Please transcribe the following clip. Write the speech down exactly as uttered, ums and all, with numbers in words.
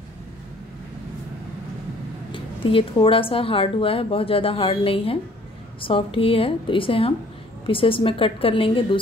तो ये थोड़ा सा हार्ड हुआ है, बहुत ज़्यादा हार्ड नहीं है, सॉफ्ट ही है। तो इसे हम पीसेस में कट कर लेंगे।